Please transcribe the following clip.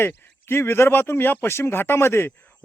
की विदर्भातून या पश्चिम घाटामध्ये.